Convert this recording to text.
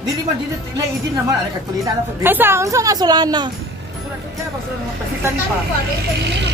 Dili man dili na idin naman ala kagtulina na. Ay sa unsa nga Solana? Pasitan pa.